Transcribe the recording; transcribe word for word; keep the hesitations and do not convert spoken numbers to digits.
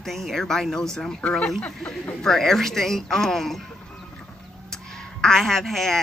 Everybody knows that I'm early for everything. Um, I have had.